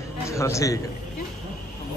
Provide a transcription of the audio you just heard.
चलो ठीक है।